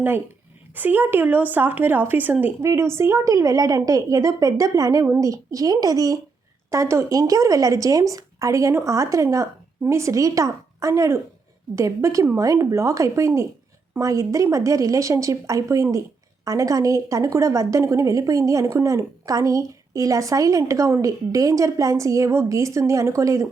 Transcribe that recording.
ఉన్నాయి. సియాటిల్లో software office ఉంది. వీడు సియాటిల్ వెళ్ళాడంటే ఏదో పెద్ద ప్లానే ఉంది. ఏంటది? తనతో ఇంకెవరు వెళ్ళారు జేమ్స్? అడిగాను ఆత్రంగా. మిస్ రీటా అన్నాడు. దెబ్బకి మైండ్ బ్లాక్ అయిపోయింది. మా ఇద్దరి మధ్య రిలేషన్షిప్ అయిపోయింది అనగానే తను కూడా వద్దనుకుని వెళ్ళిపోయింది అనుకున్నాను. కానీ ఇలా సైలెంట్గా ఉండి డేంజర్ ప్లాన్స్ ఏవో గీస్తుంది అనుకోలేదు.